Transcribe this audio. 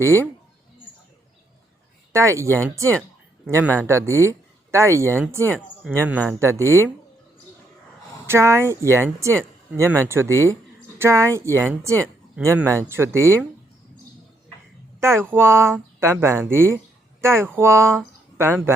သည်။ 戴眼镜 မျက်မှန်တပ်သည်။ 戴眼镜 မျက်မှန်တပ်သည်။ 摘眼镜 မျက်မှန်ချွတ်သည်။ 摘眼镜 မျက်မှန်ချွတ်သည်။ 戴花 ပန်းပန်သည်။ 戴花 ပန်းပ